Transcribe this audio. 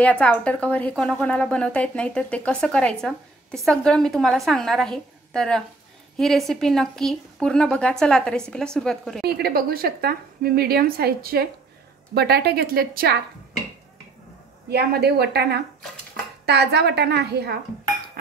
याचा outer cover हे कोणाकोणाला बनवता येत नाही, तर ते कसं करायचं ते सगळं मी तुम्हाला सांगणार आहे. तर ही रेसिपी नक्की पूर्ण बघा. चला आता रेसिपीला सुरुवात करूया. मी इकडे बघू शकता, मी मीडियम साईजचे बटाटे घेतले 4. यामध्ये वटाणा, ताजा वटाणा आहे हा.